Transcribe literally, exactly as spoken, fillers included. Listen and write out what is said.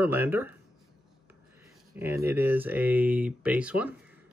Verlander. And it is a base one.